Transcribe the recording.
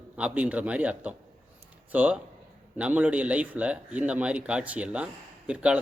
அப்படின்ற மாதிரி அர்த்தம். ஸோ நம்மளுடைய லைஃப்பில் இந்த மாதிரி காட்சியெல்லாம் பிற்கால.